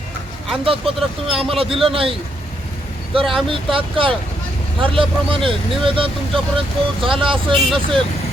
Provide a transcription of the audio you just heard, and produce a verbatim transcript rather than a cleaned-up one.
अंदाजपत्रक तुम्ही आम्हाला दिलं नाही तर आम्ही तात्काळ ठरल्याप्रमाणे निवेदन तुमच्यापर्यंत पोहोच झालं असेल नसेल.